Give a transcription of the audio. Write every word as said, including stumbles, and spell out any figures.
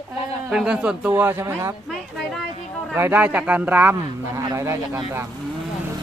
เป็นเงินส่วนตัวใช่ไหมครับ ไม่รายได้ที่เขา รายได้จากการรำนะฮะรายได้จากการรำอืม